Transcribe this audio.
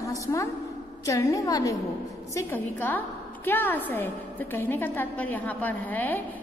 आसमान चढ़ने वाले हो से कवि का क्या आशय है? तो कहने का तात्पर्य यहाँ पर है।